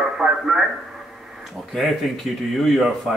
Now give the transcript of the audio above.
59. Okay, thank you to you. You are